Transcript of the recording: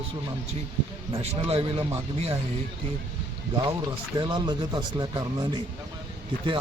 असून आमची नॅशनल हायवेला मागणी आहे की गाव रस्त्याला लगत असल्या कारणाने तिथे.